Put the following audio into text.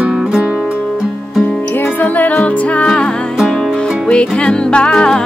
Here's a little time we can buy.